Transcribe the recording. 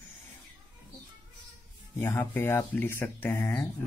यहाँ पे आप लिख सकते हैं।